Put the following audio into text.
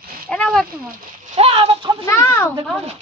এ নাও কাকিমা। আবার নাও।